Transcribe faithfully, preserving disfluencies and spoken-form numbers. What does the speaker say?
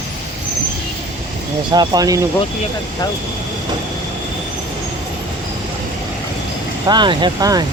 હવે સા પાણીનું ગોતીએ કંઈક થાવ. કાં હે કાં?